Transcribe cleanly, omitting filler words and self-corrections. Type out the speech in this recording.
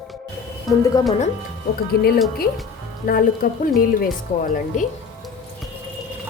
ముందుగా మనం ఒక గిన్నెలోకి 4 కప్పులు నీళ్లు వేసుకోవాలండి.